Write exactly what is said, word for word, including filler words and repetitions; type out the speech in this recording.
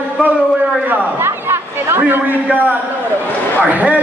Photo area. Where we've got our head.